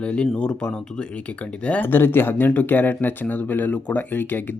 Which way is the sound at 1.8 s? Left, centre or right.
Left.